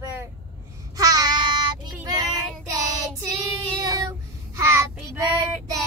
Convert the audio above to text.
Happy birthday to you. Happy birthday.